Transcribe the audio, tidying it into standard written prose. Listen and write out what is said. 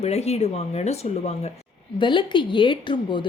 விலகிடுவாங்கன்னு சொல்லுவாங்க. விளக்கு ஏற்றும் போது.